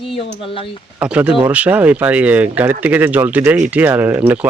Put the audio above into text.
ইয়ে করবার লাগি। আপনাদের ভরসা ওই গাড়ির থেকে যে জলটি দেয় এটি আর এমনি।